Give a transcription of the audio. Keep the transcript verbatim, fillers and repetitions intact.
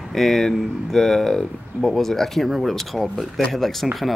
And the, what was it? I can't remember what it was called, but they had like some kind of